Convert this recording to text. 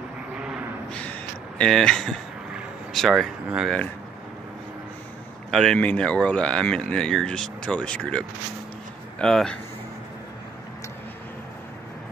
And sorry, my bad. I didn't mean that, world. I meant that you're just totally screwed up.